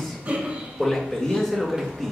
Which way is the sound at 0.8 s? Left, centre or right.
Centre.